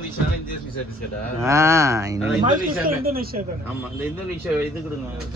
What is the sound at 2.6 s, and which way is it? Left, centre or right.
Speech, right.